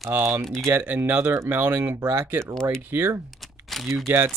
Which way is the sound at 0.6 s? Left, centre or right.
Right.